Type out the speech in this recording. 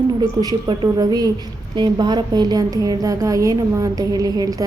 ನೋಡಿ ಖುಷಿಪಟ್ಟು ರವಿ ಬಾರಪ್ಪ ಇಲ್ಲಿ ಅಂತ ಹೇಳಿದಾಗ ಏನಮ್ಮ ಅಂತ ಹೇಳಿ ಹೇಳ್ತಾರೆ.